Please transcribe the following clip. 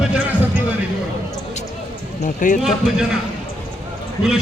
ಜನ ಸತ್ತಿದ್ದಾರೆ ಇದುವರೆಗೂ. ನಾ ಕೈ ಎತ್ತು. 30 ಜನ.